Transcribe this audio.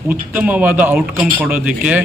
ಉತ್ತಮವಾದ ಔಟ್ಕಮ್ ಕೊಡೋದಕ್ಕೆ.